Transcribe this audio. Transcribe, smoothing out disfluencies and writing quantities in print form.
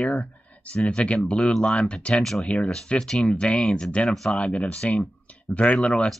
Significant blue line potential here. There's 15 veins identified that have seen very little